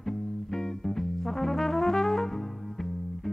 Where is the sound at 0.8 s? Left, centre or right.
Centre.